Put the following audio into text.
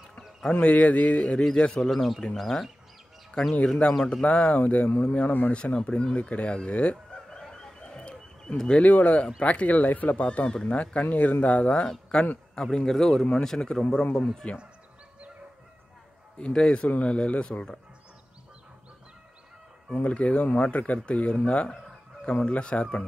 ஆன்மீக ரீதியாக சொல்லணும் அப்படின்னா கண் இருந்தால் மட்டும்தான் அது முழுமையான மனுஷன் அப்படின்னு கிடையாது. இந்த வெளி உலக ப்ராக்டிக்கல் லைஃப்பில் பார்த்தோம் அப்படின்னா கண் இருந்தால் தான், கண் அப்படிங்கிறது ஒரு மனுஷனுக்கு ரொம்ப ரொம்ப முக்கியம். இன்றைய சூழ்நிலையில் சொல்கிறேன். உங்களுக்கு எதுவும் மாற்று கருத்து இருந்தால் கமெண்டில் ஷேர் பண்ணுங்கள்.